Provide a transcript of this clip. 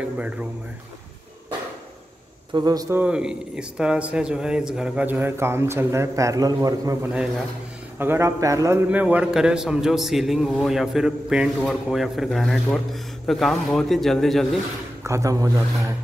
एक बेडरूम है। तो दोस्तों इस तरह से जो है इस घर का जो है काम चल रहा है, पैरेलल वर्क में बनाएगा। अगर आप पैरेलल में वर्क करें, समझो सीलिंग हो या फिर पेंट वर्क हो या फिर ग्रेनाइट वर्क, तो काम बहुत ही जल्दी जल्दी ख़त्म हो जाता है।